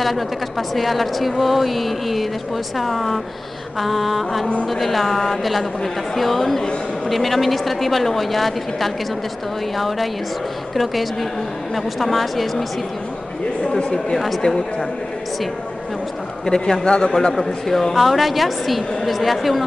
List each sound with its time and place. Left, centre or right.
0.0 s a woman's voice: centre
13.6 s a sound: left
16.4 s a man's voice: left
17.1 s speech: centre
17.9 s a woman's voice: centre